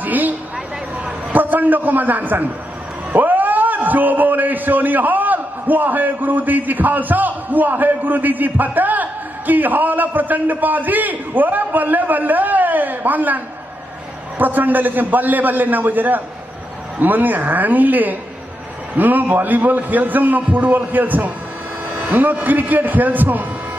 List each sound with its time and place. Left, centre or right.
0.0 s a man's voice: right
14.4 s a man's voice: right